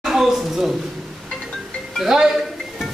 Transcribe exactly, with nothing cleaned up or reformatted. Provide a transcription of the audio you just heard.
Außen, so. Drei.